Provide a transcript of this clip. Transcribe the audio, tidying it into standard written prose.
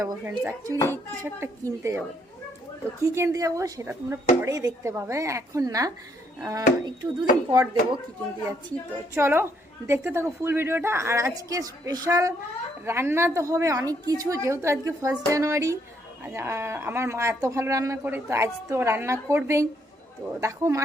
যাবো friends, actually কিছু একটা কিনতে যাবো। তো কী কিনতে যাবো সেটা তোমরা পরেই দেখতে পাবে, এখন না, একটু দুদিন পর দেবো কী কিনতে যাচ্ছি। তো চলো দেখতে থাকো ফুল ভিডিওটা। আর আজকে স্পেশাল রান্না তো হবে অনেক কিছু, যেহেতু আজকে 1 জানুয়ারি, আমার মা এত ভালো রান্না করে, তো আজ তো রান্না করবেই। তো দেখো মা।